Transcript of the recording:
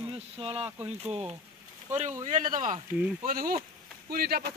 साला कहीं को। अरे ये ले दबा। ओ देखो, पूरी।